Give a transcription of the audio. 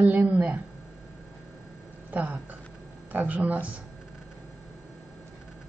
Лене. Так, также у нас.